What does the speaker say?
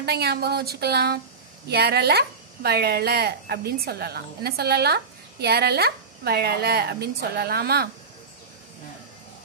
ஞாபகம் வச்சுக்கலாம்? எரல வழல அப்படின்னு சொல்லலாம். என்ன சொல்லலாம்? எரல வழல அப்படின்னு சொல்லலாமா?